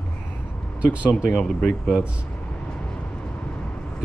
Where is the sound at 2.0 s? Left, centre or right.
Right.